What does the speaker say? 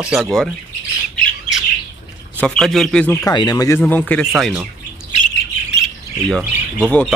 Agora. Só ficar de olho pra eles não caírem, né? Mas eles não vão querer sair, não. Aí, ó. Vou voltar.